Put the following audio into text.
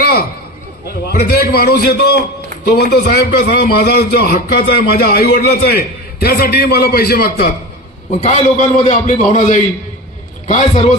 प्रत्येक माणूस येतो, तो म्हणतो, साहेब, का सांगा, माझा जो हक्काचा आहे, माझ्या आई वडिलाचा आहे, त्यासाठी मला पैसे मागतात. मग काय लोकांमध्ये आपली भावना जाईल? काय सर्व?